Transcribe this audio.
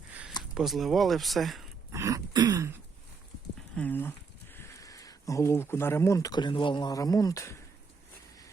Позливали все. Головку на ремонт, колінвал на ремонт.